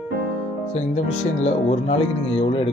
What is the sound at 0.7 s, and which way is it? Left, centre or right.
Speech, left.